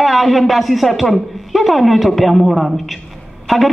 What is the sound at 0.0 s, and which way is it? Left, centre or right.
A woman's voice, centre.